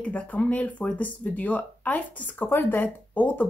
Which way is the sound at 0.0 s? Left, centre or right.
Centre.